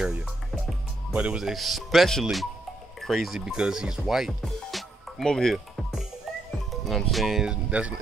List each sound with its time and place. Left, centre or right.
0.0 s speech: centre
1.4 s speech: centre
3.3 s speech: centre
6.7 s speech: centre
7.4 s speech: centre